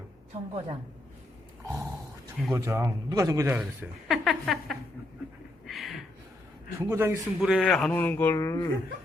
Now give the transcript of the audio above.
정거장. 정거장. 누가 정거장이라 그랬어요? 정거장 있으면 물에 안 오는 걸.